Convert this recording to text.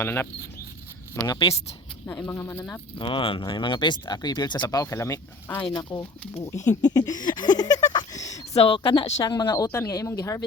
Mananap. Mga pest. Na mga mananap. Oh, may mga pest. Ako ipil sa sapaw kalami. Ay nako, buing. So kana siyang mga utan nga imong giharvest.